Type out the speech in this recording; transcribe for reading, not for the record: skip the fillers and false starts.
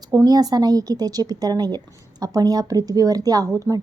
कोणी असा नाही की त्याचे पितर नाही आहेत. आपण या पृथ्वीवरती आहोत.